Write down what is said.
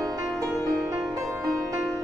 (no speech)